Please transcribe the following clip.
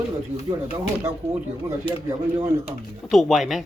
มันก็ถืออยู่แล้วต้องเฮาจับคู่ถือมันก็เสียเปรียบมันอยู่นะครับ ถูกบ่อยไหม